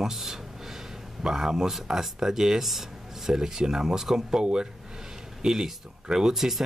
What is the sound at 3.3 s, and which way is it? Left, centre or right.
Speech, centre.